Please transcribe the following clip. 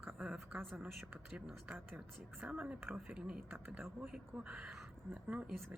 вказано, що потрібно здати оці екзамени профільні та педагогіку. Ну і звичайно.